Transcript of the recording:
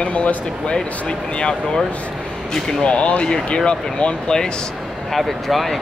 Minimalistic way to sleep in the outdoors. You can roll all of your gear up in one place, have it dry and